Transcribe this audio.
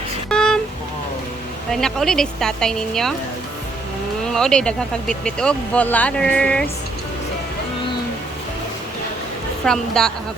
Ay, nakauli day si tatay ninyo. Mao day daghang kag bitbit og volaters. From the